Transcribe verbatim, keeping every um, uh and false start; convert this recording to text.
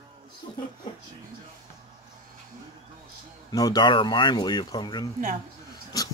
No daughter of mine will eat a pumpkin. No.